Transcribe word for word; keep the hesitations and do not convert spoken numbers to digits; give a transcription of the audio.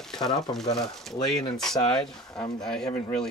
Cut up, I'm gonna lay it inside. I'm, I haven't really